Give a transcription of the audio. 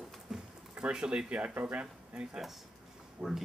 Commercial API program, anytime? Yes. Working.